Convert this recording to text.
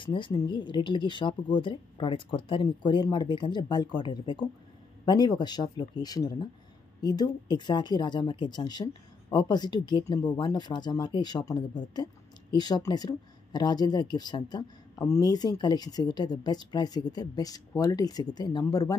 Business ನಿಮಗೆ ರಿಟೇಲ್ಗೆ ಶಾಪಿಗೆ ಹೋದರೆ ಪ್ರಾಡಕ್ಟ್ಸ್ ಕೊಡ್ತಾರೆ. ನಿಮಗೆ ಕೊರಿಯರ್ ಮಾಡಬೇಕಂದ್ರೆ ಬಲ್ಕ್ ಆರ್ಡರ್ ಇರಬೇಕು. ಬನ್ನಿ ಇವಾಗ ಶಾಪ್ ಲೊಕೇಶನ್ ಇರೋಣ. ಇದು exactly Raja Market junction, opposite to gate number 1 of Raja Market ಈ ಶಾಪ್ ಅನ್ನೋದು ಬರುತ್ತೆ. ಈ ಶಾಪ್ನ ಹೆಸರು ರಾಜೇಂದ್ರ ಗಿಫ್ಟ್ಸ್ ಅಂತ. ಅಮೇಸಿಂಗ್ ಕಲೆಕ್ಷನ್ ಸಿಗುತ್ತೆ, ಅದು ಬೆಸ್ಟ್ ಪ್ರೈಸ್ ಸಿಗುತ್ತೆ, ಬೆಸ್ಟ್ ಕ್ವಾಲಿಟಿ ಸಿಗುತ್ತೆ. ನಂಬರ್ 1.